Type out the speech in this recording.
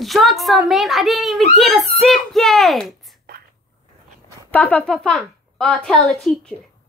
Drunk some, man. I didn't even get a sip yet. Fine, fine, fine, fine. I'll tell the teacher.